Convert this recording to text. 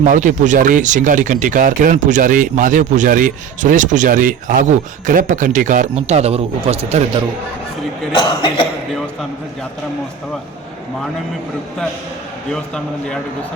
ಮಾರುತಿ ಪೂಜಾರಿ, ಸಿಂಗಾಡಿ ಕಂಟಿಕಾರ್, ಕಿರಣ್ ಪೂಜಾರಿ, ಮಹಾದೇವ್ ಪೂಜಾರಿ, ಸುರೇಶ್ ಪೂಜಾರಿ ಹಾಗೂ ಕರೆಪ್ಪ ಕಂಟಿಕಾರ್ ಮುಂತಾದವರು ಉಪಸ್ಥಿತರಿದ್ದರು. ಶ್ರೀ ಕರಿಸಿದ್ದೇಶ್ವರ ದೇವಸ್ಥಾನದ ಜಾತ್ರಾ ಮಹೋತ್ಸವ ಮಹಾನವಮಿ ಪ್ರಯುಕ್ತ ದೇವಸ್ಥಾನದಲ್ಲಿ 2 ದಿವಸ.